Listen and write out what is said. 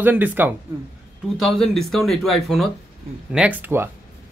Discount, 2000 discount এইটো আইফোনত। Next কোৱা।